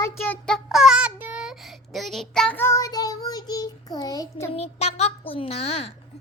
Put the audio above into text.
어쨌다. 아, 눈이 따가워, 내 눈이. 그래, 눈이 따갑구나.